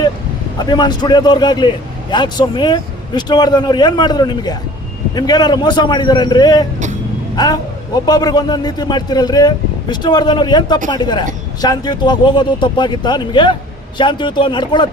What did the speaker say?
ಅಭಿಮಾನ್ ಸ್ಟುಡಿಯೋದವ್ರಿಗಾಗ್ಲಿ, ಯಾಕೆ ಸ್ವಾಮಿ ವಿಷ್ಣುವರ್ಧನ್ ಅವ್ರು ಏನು ಮಾಡಿದ್ರು ನಿಮಗೆ? ನಿಮ್ಗೇನಾದ್ರು ಮೋಸ ಮಾಡಿದಾರೇನ್ರಿ? ಒಬ್ಬೊಬ್ರಿಗೆ ಒಂದೊಂದು ನೀತಿ ಮಾಡ್ತೀರಲ್ರಿ. ವಿಷ್ಣುವರ್ಧನ್ ಅವ್ರು ಏನು ತಪ್ಪು ಮಾಡಿದ್ದಾರೆ? ಶಾಂತಿಯುತವಾಗಿ ಹೋಗೋದು ತಪ್ಪಾಗಿತ್ತಾ ನಿಮಗೆ? ಶಾಂತಿಯುತವಾಗಿ ನಡ್ಕೊಳ್ಳೋದು.